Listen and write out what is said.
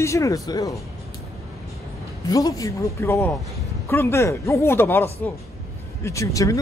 피신을 했어요. 느닷없이 비가 와. 그런데 요거 오다 말았어. 이 지금 재밌는.